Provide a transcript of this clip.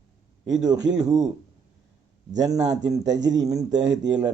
இது ஹில்ஹு ஜன்னாத்தின் தஜ்ரி மின் தஹ்தியல்.